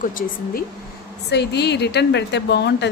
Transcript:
వచ్చేసింది. సో ఇది రిటర్న్ పెడితే బాగుంటుంది.